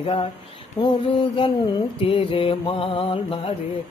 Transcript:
Murugan Thirumal மறு.